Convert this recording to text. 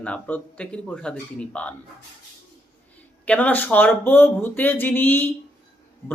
না, প্রত্যেকের প্রসাদে তিনি পান। কেননা সর্বভূতে যিনি।